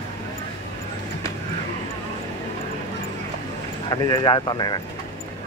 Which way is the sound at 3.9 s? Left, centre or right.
Centre.